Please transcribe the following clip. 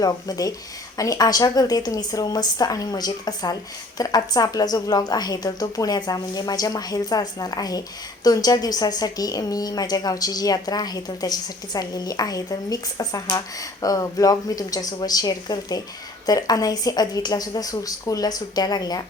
ब्लॉगमध्ये आणि आशा करते तुम्ही सर्व मस्त आणि मजेत असाल. तर आजचा आपला जो ब्लॉग आहे तर तो पुण्याचा म्हणजे माझ्या माहेरचा असणार आहे. 2-4 दिवसासाठी मी माझ्या गावची जी यात्रा आहे तर त्याच्यासाठी चाललेली आहे. तर मिक्स असा हा ब्लॉग मी तुमच्यासोबत शेअर करते. तर अनायसे अद्वितलासुद्धा स्कूलला सुट्ट्या लागल्या.